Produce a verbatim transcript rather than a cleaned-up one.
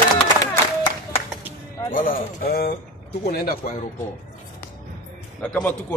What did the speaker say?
Voilà, uh, tuko naenda kwa aéroport na kama tuko.